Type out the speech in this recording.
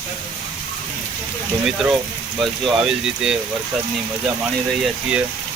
તો મિત્રો, બસ જો આવી જ રીતે વરસાદની મજા માણી રહ્યા છીએ.